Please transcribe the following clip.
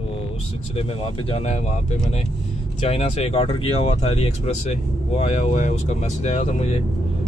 तो उस सिलसिले में वहाँ पे जाना है। वहाँ पे मैंने चाइना से एक ऑर्डर किया हुआ था अली एक्सप्रेस से, वो आया हुआ है, उसका मैसेज आया था मुझे।